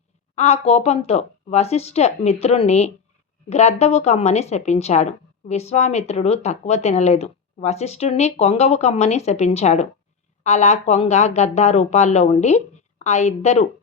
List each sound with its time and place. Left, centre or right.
0.3 s speech: left